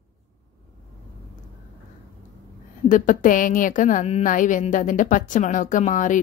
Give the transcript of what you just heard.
ഇതിപ്പോൾ തേങ്ങയൊക്കെ നന്നായി വെന്ത് അതിന്റെ പച്ചമണമൊക്കെ മാറി.